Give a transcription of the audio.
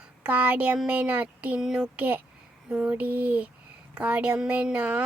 ಕಾಡೆಮ್ಮೆನ ತಿನ್ನೋಕೆ. ನೋಡಿ, ಕಾಡೆಮ್ಮೆನ.